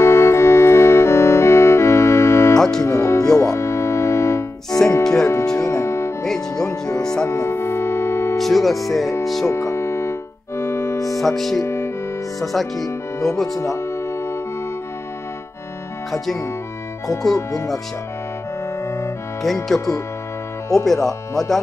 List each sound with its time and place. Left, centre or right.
0.0 s music: left
4.6 s music: centre
5.7 s music: left
6.2 s music: centre
7.2 s music: left
8.4 s music: centre
9.2 s speech: centre
9.5 s music: left
11.1 s speech: centre
11.6 s music: left
12.4 s speech: centre
13.6 s music: left
17.3 s speech: left
19.4 s speech: centre